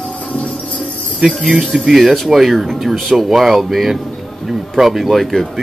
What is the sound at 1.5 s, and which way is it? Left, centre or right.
Speech, centre.